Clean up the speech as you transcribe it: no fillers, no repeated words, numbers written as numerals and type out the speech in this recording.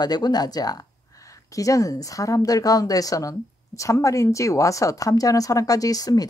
되고 나자 기존 사람들 가운데서는 참말인지 와서 탐지하는 사람까지 있습니다.